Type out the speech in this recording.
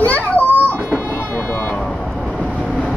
なるほど。